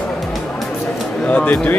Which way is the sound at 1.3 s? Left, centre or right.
Centre.